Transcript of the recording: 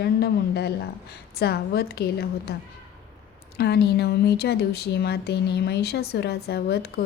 चंडमुंडाचा वध केला होता आणि नवमीच्या दिवशी मातेने महिषासुराचा वध.